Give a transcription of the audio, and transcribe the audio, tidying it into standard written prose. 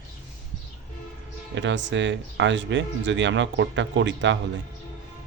এটা হচ্ছে আসবে যদি আমরা কোডটা করি তাহলে।